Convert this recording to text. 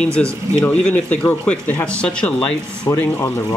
Is, you know, even if they grow quick, they have such a light footing on the rock.